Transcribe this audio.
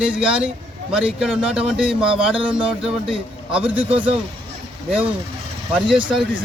కానీ మరి ఇక్కడ ఉన్నటువంటి మా వాడలో ఉన్నటువంటి అభివృద్ధి కోసం మేము పనిచేయడానికి.